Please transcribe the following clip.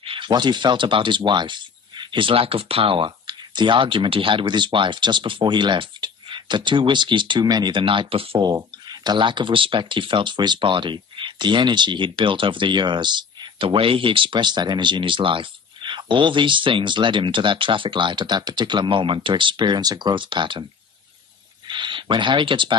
What he felt about his wife, his lack of power, the argument he had with his wife just before he left, the 2 whiskies too many the night before, the lack of respect he felt for his body, the energy he'd built over the years, the way he expressed that energy in his life. All these things led him to that traffic light at that particular moment to experience a growth pattern. When Harry gets back